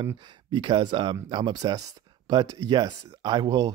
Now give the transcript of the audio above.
because I'm obsessed. But yes, I will.